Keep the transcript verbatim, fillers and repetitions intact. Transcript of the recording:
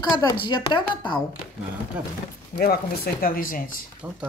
Cada dia até o Natal. Ah, tá bom. Vê lá como eu sou inteligente. Então tá.